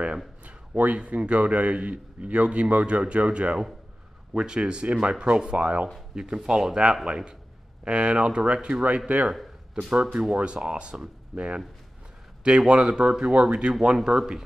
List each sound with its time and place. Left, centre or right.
0.5 s a man's voice: right
8.8 s a man's voice: right
10.3 s a man's voice: right